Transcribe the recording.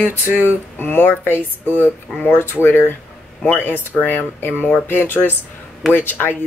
YouTube, more Facebook, more Twitter, more Instagram, and more Pinterest, which I